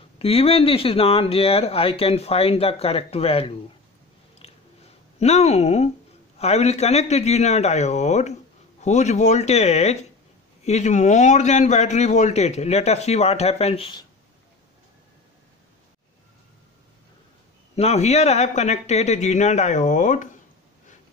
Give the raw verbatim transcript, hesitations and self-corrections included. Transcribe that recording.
So even this is not there, I can find the correct value. Now I will connect a Zener diode whose voltage is more than battery voltage. Let us see what happens. Now here I have connected a Zener diode.